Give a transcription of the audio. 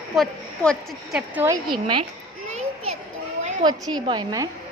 ปวดเจ็บตัวอีกไหม ไม่เจ็บตัว ปวดฉี่บ่อยไหม?